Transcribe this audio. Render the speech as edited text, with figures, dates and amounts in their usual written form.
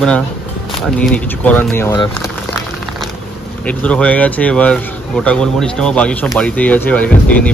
না আর নিয়ে নি, কিছু করার নেই আমার আর। এটা দুটো হয়ে গেছে, এবার গোটা গোলমরিচ নেবো, বাকি সব বাড়িতেই আছে, এবার এখান থেকে নিয়ে।